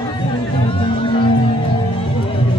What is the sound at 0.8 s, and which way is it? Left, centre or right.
Music, centre.